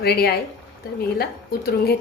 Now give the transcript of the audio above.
Ready आहे. तर मी हिला उतरून घेते.